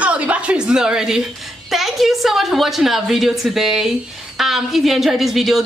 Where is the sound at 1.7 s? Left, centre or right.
Centre.